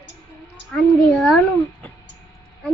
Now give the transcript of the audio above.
Andi anu.